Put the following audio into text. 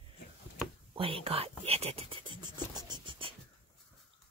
What do you got?